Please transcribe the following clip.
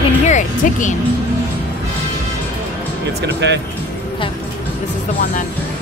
Can hear it ticking. It's going to pay. Okay, this is the one then.